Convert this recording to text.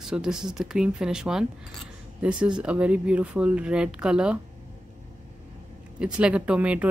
So this is the cream finish one. This is a very beautiful red color. It's like a tomato.